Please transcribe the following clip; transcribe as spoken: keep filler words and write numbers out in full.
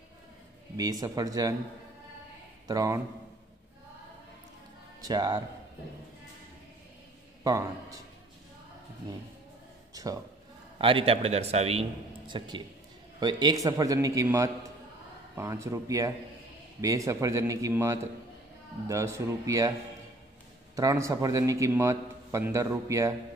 બે સફરજન, ત્રણ, ચાર, પાંચ અને છ. આ રીતે આપણે દર્શાવી શકીએ. હવે એક સફરજનની કિંમત પાંચ રૂપિયા, બે સફરજનની કિંમત દસ રૂપિયા, ત્રણ સફરજનની કિંમત પંદર રૂપિયા.